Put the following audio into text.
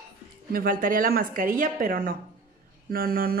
Me faltaría la mascarilla, pero no. No, no, no.